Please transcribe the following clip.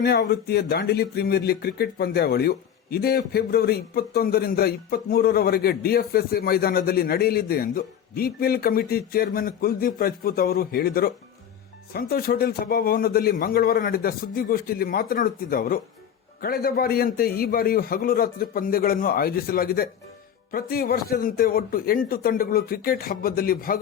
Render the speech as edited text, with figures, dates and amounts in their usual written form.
ಆವೃತ್ತಿಯ Dandeli premier league cricket ಪಂದ್ಯಾವಳಿಯು ಇದೇ February 21ರಿಂದ 23ರವರೆಗೆ ಡಿಎಫ್ಎಸ್ಎ ಮೈದಾನದಲ್ಲಿ ನಡೆಯಲಿದೆ ಎಂದು DPL committee chairman Kuldeep Rajput ಅವರು ಹೇಳಿದರು. ಸಂತೋಷ್ ಹೋಟೆಲ್ ಸಭಾಭವನದಲ್ಲಿ ಮಂಗಳವಾರ ನಡೆದ ಸುದ್ದಿಗೋಷ್ಠಿಯಲ್ಲಿ ಮಾತನಾಡುತ್ತಿದ್ದ ಅವರು, ಕಳೆದ ಬಾರಿಯಂತೆ ಈ ಬಾರಿಯೂ ಹಗಲು ರಾತ್ರಿ ಪಂದ್ಯಗಳನ್ನು ಆಯೋಜಿಸಲಾಗಿದೆ. ಪ್ರತಿ ವರ್ಷದಂತೆ ಒಟ್ಟು ಎಂಟು ತಂಡಗಳು ಕ್ರಿಕೆಟ್ ಹಬ್ಬದಲ್ಲಿ.